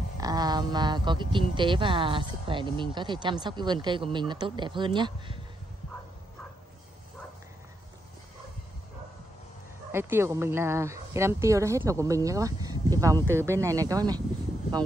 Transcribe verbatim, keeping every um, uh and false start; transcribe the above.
À, mà có cái kinh tế và sức khỏe để mình có thể chăm sóc cái vườn cây của mình nó tốt đẹp hơn nhé. Cái tiêu của mình là cái đám tiêu đó hết là của mình nhé các bác. Thì vòng từ bên này này các bác này, vòng.